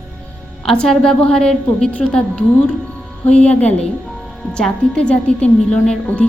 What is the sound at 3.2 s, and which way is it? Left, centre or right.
A woman's voice, left.